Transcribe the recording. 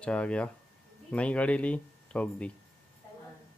आ गया, नई गाड़ी ली, ठोक दी।